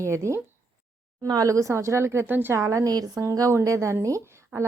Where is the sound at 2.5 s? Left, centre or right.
Right.